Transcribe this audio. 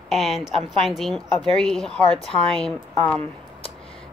And I'm finding a very hard time.